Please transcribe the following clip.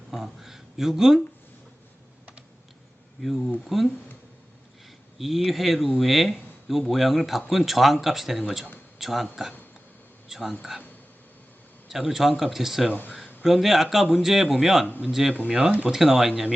6은 이 회로의 요 모양을 바꾼 저항값이 되는 거죠. 저항값. 저항값. 자, 그리고 저항값이 됐어요. 그런데 아까 문제에 보면 어떻게 나와 있냐면